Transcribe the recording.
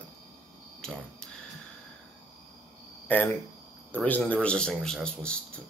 So, and the reason the resisting arrest was to